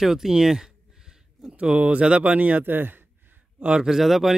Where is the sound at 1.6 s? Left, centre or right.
Right.